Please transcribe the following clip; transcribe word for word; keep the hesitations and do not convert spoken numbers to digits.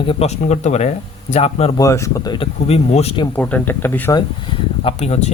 প্রশ্ন করতে পারে যে আপনার বয়স কত, এটা খুবই মোস্ট ইম্পর্ট্যান্ট একটা বিষয়। আপনি হচ্ছে।